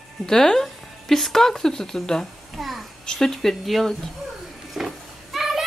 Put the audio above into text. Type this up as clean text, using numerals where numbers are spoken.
Да? Песка кто-то туда? Да. Что теперь делать?